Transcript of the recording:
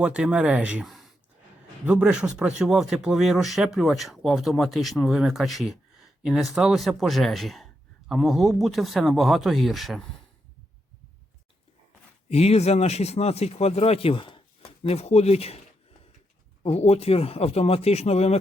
Мережі. Добре, що спрацював тепловий розщеплювач у автоматичному вимикачі і не сталося пожежі, а могло бути все набагато гірше. Гільза на 16 квадратів не входить в отвір автоматичного вимикача.